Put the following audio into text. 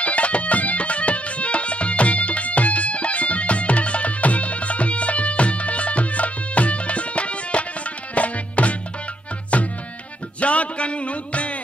जा कन्नू ते।